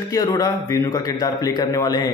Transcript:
शक्ति अरोड़ा वीनू का किरदार प्ले करने वाले हैं।